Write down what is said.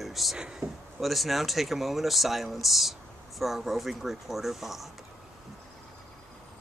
Let us now take a moment of silence for our roving reporter, Bob.